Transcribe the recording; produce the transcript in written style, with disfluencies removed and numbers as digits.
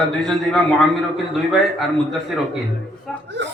দুইজন যাইবা, মুআম্মির উকিল দুই ভাই আর মুদ্দাসির উকিল।